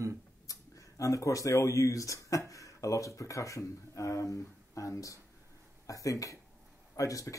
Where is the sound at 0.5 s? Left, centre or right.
Left.